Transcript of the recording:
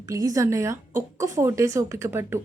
Please అన్నయ్య, ఒక్క 4 days ఓపిక పట్టు.